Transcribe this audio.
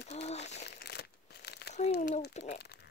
God. Can't even open it.